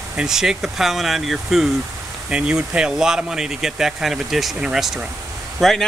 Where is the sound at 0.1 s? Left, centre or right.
Centre.